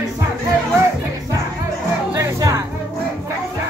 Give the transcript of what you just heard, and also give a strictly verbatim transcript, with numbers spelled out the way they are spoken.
Take a shot. Take a shot.